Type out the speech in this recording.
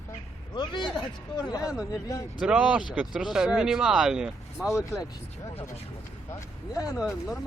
No widać, kurwa. Nie no, nie widać. Troszkę, troszkę, minimalnie. Mały kleksik. Nie no, normalnie.